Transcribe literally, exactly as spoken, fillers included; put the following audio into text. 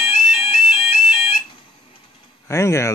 I'm gonna